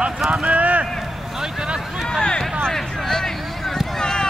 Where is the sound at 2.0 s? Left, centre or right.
Centre.